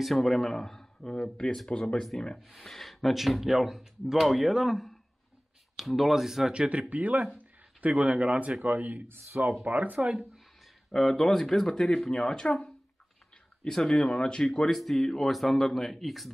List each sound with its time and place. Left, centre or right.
0.0 s speech: centre
2.3 s speech: centre
6.5 s speech: centre
6.9 s speech: right
9.0 s speech: right
9.5 s speech: right
10.9 s speech: centre
13.7 s speech: centre